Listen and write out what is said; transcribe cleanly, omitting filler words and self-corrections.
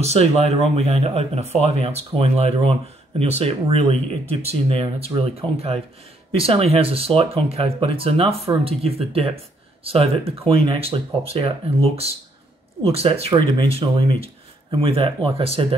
You'll see later on, we're going to open a 5-ounce coin later on, and you'll see it dips in there and it's really concave. This only has a slight concave, but it's enough for them to give the depth so that the queen actually pops out and looks that three-dimensional image. And with that, like I said, that